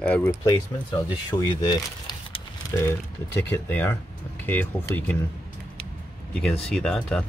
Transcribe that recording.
replacements. I'll just show you the ticket there. Okay, hopefully you can see that.